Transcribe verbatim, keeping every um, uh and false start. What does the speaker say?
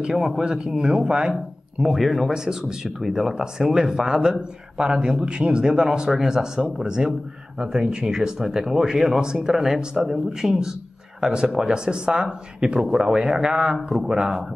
Aqui é uma coisa que não vai morrer, não vai ser substituída, ela está sendo levada para dentro do Teams. Dentro da nossa organização, por exemplo, na Trentin Gestão e Tecnologia, nossa intranet está dentro do Teams. Aí você pode acessar e procurar o R H, procurar